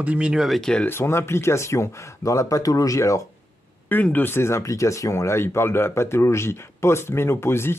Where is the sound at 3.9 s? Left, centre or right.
Left.